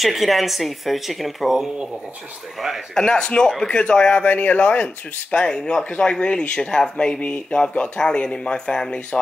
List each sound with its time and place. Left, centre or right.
0.0 s speech: centre
2.9 s speech: centre
4.2 s speech: left
5.3 s speech: centre